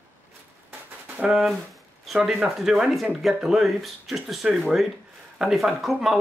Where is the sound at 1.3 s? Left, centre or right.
Centre.